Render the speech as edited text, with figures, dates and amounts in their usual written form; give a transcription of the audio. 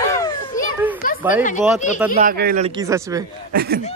भाई बहुत खतरनाक है ये लड़की सच में।